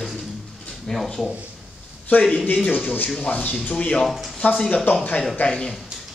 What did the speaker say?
是1，没有错。所以0.99循环，请注意哦，它是一个动态的概念。